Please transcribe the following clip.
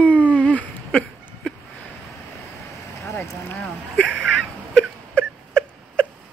God, I don't know.